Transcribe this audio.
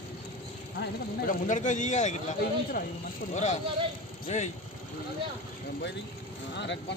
ముందడికి తీయాలి ఇట్లా.